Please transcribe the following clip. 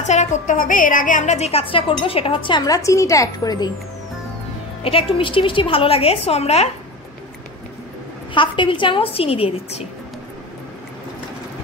নাড়াচাড়া করতে হবে। এর আগে আমরা যে কাজটা করব সেটা হচ্ছে আমরা চিনিটা অ্যাড করে দিই। এটা একটু মিষ্টি মিষ্টি ভালো লাগে, সো আমরা হাফ টেবিল চামচ চিনি দিয়ে দিচ্ছি।